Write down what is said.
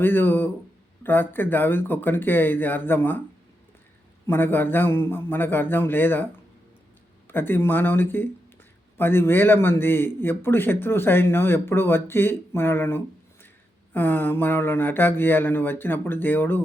దావీదు రాస్తే దావీదుకి ఒక్కనికే ఇది అర్థమా? మనకు అర్థం లేదా? ప్రతి మానవునికి 10,000 మంది ఎప్పుడు శత్రు సైన్యం ఎప్పుడు వచ్చి మనలను అటాక్ చేయాలని వచ్చినప్పుడు దేవుడు.